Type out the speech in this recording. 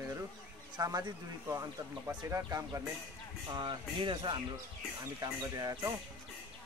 सामाजिक दूरीको अन्तरमा बसेर काम गर्ने निर्णय छ हाम्रो, हामी काम गरिरहेका छौँ।